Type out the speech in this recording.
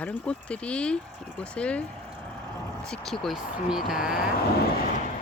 다른 꽃들이 이곳을 지키고 있습니다.